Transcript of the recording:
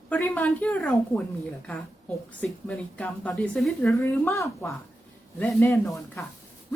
ปริมาณที่เราควรมีล่ะคะ 60 มิลลิกรัมต่อเดซิลิตรหรือมากกว่า และแน่นอนค่ะ